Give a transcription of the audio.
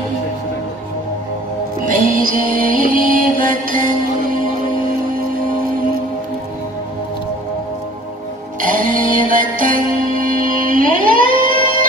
मेरे वतन, ऐ वतन।